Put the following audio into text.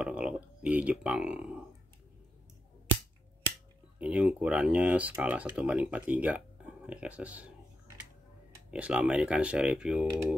Kalau di Jepang. Ini ukurannya skala 1:43 ya, guys. Ya, selama ini kan saya review.